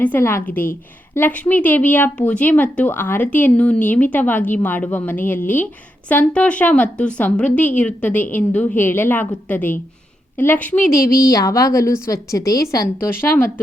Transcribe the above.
ಎಣಿಸಲಾಗಿದೆ. ಲಕ್ಷ್ಮೀ ದೇವಿಯ ಪೂಜೆ ಮತ್ತು ಆರತಿಯನ್ನು ನಿಯಮಿತವಾಗಿ ಮಾಡುವ ಮನೆಯಲ್ಲಿ ಸಂತೋಷ ಮತ್ತು ಸಮೃದ್ಧಿ ಇರುತ್ತದೆ ಎಂದು ಹೇಳಲಾಗುತ್ತದೆ. ಲಕ್ಷ್ಮೀದೇವಿ ಯಾವಾಗಲೂ ಸ್ವಚ್ಛತೆ, ಸಂತೋಷ ಮತ್ತು.